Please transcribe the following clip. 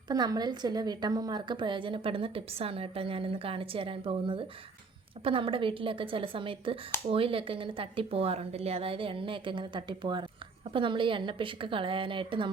അപ്പം നമ്മളിൽ ചില വീട്ടമ്മമാർക്ക് പ്രയോജനപ്പെടുന്ന ടിപ്സാണ് കേട്ടോ ഞാനിന്ന് കാണിച്ചു തരാൻ പോകുന്നത്. അപ്പോൾ നമ്മുടെ വീട്ടിലൊക്കെ ചില സമയത്ത് ഓയിലൊക്കെ ഇങ്ങനെ തട്ടിപ്പോവാറുണ്ടല്ലേ, അതായത് എണ്ണയൊക്കെ ഇങ്ങനെ തട്ടിപ്പോവാറുണ്ട്. അപ്പോൾ നമ്മൾ ഈ എണ്ണപ്പിശുക്ക് കളയാനായിട്ട് നമ്മൾ